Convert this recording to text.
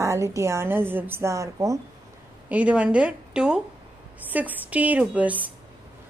குவாலிட்டியான ஜிப்ஸ் தான் இருக்கும். இது வந்து 260 ருபீஸ்.